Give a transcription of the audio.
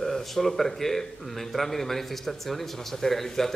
Solo perché entrambe le manifestazioni sono state realizzate.